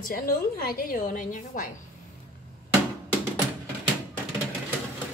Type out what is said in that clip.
Sẽ nướng hai trái dừa này nha các bạn.